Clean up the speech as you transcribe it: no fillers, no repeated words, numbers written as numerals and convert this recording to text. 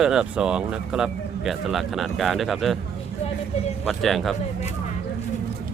อันดับ2นะครับ แกะสลักขนาดกลางด้วยครับเด้อ วัดแจ้งครับ